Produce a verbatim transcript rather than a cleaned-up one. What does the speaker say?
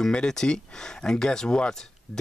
Humidity. And guess what?